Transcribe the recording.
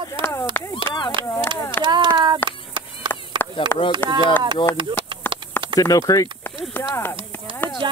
Go. Good job, girl. Good job. Good job, Brooke. Good job, Jordan. That's it, Mill Creek. Good job. Good job.